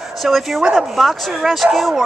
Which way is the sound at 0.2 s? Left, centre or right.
Centre.